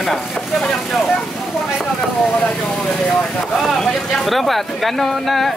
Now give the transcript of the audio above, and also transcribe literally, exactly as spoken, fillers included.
Berapa? Gano na.